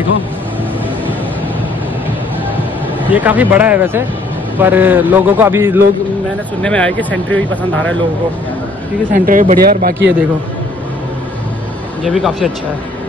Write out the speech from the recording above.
देखो ये काफ़ी बड़ा है वैसे, पर लोगों को अभी लोग मैंने सुनने में आया कि सेंट्रियो ही पसंद आ रहा है लोगों को, क्योंकि सेंट्रियो भी बढ़िया है। और बाकी ये देखो ये भी काफ़ी अच्छा है।